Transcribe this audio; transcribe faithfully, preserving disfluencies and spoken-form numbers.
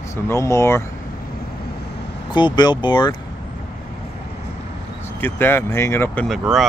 So no more. Cool billboard. Let's get that and hang it up in the garage.